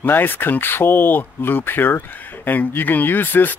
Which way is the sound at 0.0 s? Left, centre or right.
Left.